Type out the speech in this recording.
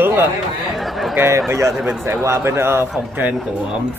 Rồi. Ok, bây giờ thì mình sẽ qua bên phòng trên của.